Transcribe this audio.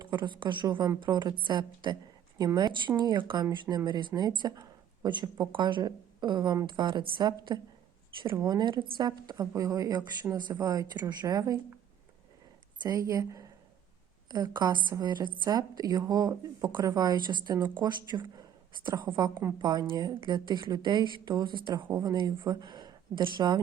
Розкажу вам про рецепти в Німеччині, яка між ними різниця. Отже, покажу вам два рецепти. Червоний рецепт, або його, як ще називають, рожевий. Це є касовий рецепт, його покриває частину коштів страхова компанія для тих людей, хто застрахований в державній.